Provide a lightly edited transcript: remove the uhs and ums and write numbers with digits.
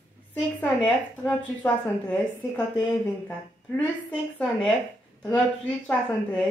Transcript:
509 38 73 51 24. +509 38 73.